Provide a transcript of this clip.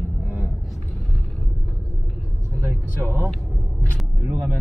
상당히 크죠. 일로 가면.